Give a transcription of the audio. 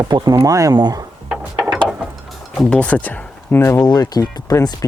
Капот ми маємо досить невеликий. Тут, в принципі,